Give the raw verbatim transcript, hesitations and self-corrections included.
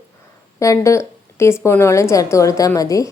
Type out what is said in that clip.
രണ്ട് ടീസ്പൂണോളം ചേർത്ത് കൊടുത്താൽ മതി.